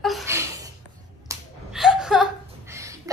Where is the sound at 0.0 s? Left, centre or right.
Centre.